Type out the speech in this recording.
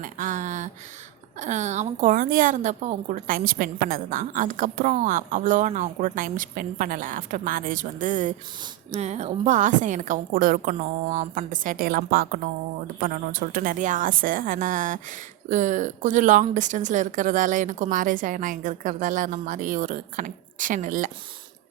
அவன் குழந்தையா இருந்தப்போ அவன் கூட டைம் ஸ்பெண்ட் பண்ணது தான். அதுக்கப்புறம் அவ்வளோவா நான் அவன் கூட டைம் ஸ்பெண்ட் பண்ணலை. ஆஃப்டர் மேரேஜ் வந்து ரொம்ப ஆசை எனக்கு அவன் கூட இருக்கணும், அவன் பண்ணுற சேட்டையெல்லாம் பார்க்கணும், இது பண்ணணும்னு சொல்லிட்டு நிறையா ஆசை. ஆனால் கொஞ்சம் லாங் டிஸ்டன்ஸில் இருக்கிறதால, எனக்கும் மேரேஜ் ஆகி நான் இங்கே இருக்கிறதால அந்த மாதிரி ஒரு கனெக்ஷன் இல்லை.